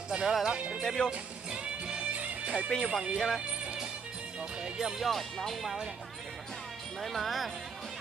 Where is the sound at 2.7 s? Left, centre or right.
Centre.